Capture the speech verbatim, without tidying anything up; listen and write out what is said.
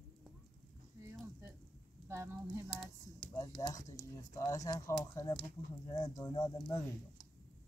برنامه مرسی. بعد وقت گرفته اصلا خوام خنه بپوشم چنه دنیا آدم ببینم.